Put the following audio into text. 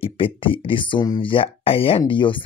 Ipeti risumvya ayandi yose.